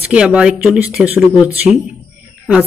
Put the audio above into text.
আজকে আবার 41 থেকে শুরু করছি। আজ।